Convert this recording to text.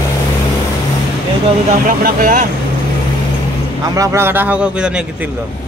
ᱱᱤᱭᱟᱹ ᱫᱚ ᱟᱢᱲᱟ ᱯᱟᱲᱟ ᱠᱚ ᱭᱟ᱾ ᱟᱢᱲᱟ ᱯᱟᱲᱟ ᱜᱟᱰᱟ ᱦᱚᱸ ᱠᱚ ᱟᱹᱜᱩᱭᱮᱫᱟ ᱱᱤᱭᱟᱹ ᱜᱤᱛᱤᱞ ᱫᱚ᱾